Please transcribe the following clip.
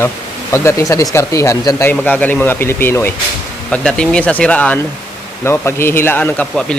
No? Pagdating sa diskartihan, dyan tayo magagaling mga Pilipino eh. Pagdating din sa siraan, no, paghihilaan ng kapwa Pilipino.